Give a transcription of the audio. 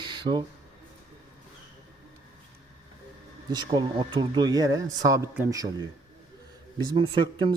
Şu dış kolun oturduğu yere sabitlemiş oluyor. Biz bunu söktüğümüz